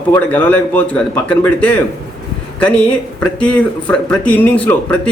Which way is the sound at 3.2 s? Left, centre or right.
Centre.